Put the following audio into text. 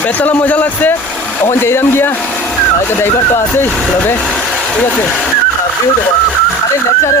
বেতলা মজা লাগছে। এখন যাইলাম গিয়া, হয়তো ড্রাইভার তো আছেই লগে, ঠিক আছে। আর ভিউ দেখো, খালি নেচারের।